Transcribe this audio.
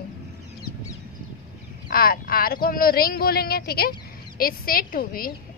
Are, are को हम लोग रिंग बोलेंगे, ठीक है। Is said to be.